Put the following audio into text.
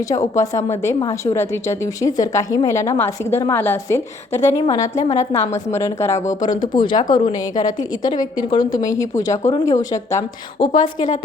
उपवासामध्ये महाशिवरात्रीच्या दिवशी जर काही महिलांना मासिक धर्म आला असेल तर त्यांनी मनातल्या मनात नामस्मरण करावं, परंतु पूजा करू नये. घरातील इतर व्यक्तींकडून तुम्ही ही पूजा करून घेऊ शकता. उपवास केला.